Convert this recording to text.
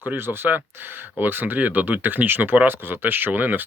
Скоріш за все, Олександрії дадуть технічну поразку за те, що вони не